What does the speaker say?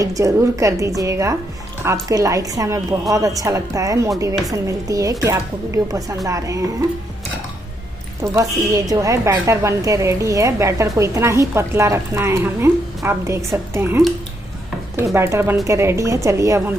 ज़रूर कर दीजिएगा। आपके लाइक से हमें बहुत अच्छा लगता है, मोटिवेशन मिलती है कि आपको वीडियो पसंद आ रहे हैं। तो बस ये जो है बैटर बन के रेडी है। बैटर को इतना ही पतला रखना है हमें, आप देख सकते हैं। तो ये बैटर बन के रेडी है। चलिए अब हम